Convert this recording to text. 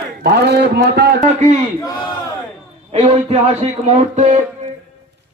ভারত মাতা কি। এই ঐতিহাসিক মুহূর্তে।